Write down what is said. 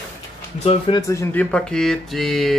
Und so befindet sich in dem Paket die